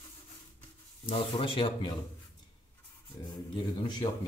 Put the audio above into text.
Daha sonra şey yapmayalım. Geri dönüş yapmayalım.